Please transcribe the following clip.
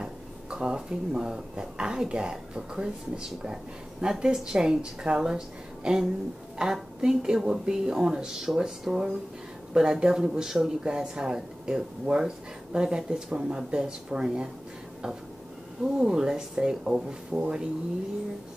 Coffee mug that I got for Christmas, you guys. Now this changed colors, and I think it will be on a short story, but I definitely will show you guys how it works. But I got this from my best friend of, ooh, let's say over 40 years.